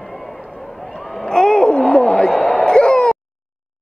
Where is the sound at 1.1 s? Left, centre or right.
Centre.